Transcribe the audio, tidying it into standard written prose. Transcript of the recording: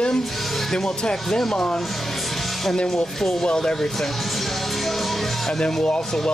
Them, then we'll tack them on, and then we'll full weld everything. And then we'll also weld.